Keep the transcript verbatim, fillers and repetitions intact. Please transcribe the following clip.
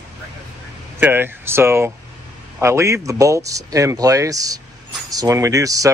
Okay, so I leave the bolts in place, so when we do separate